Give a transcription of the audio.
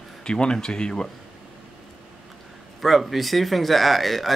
Do you want him to hear your work? Bro, you see things like that,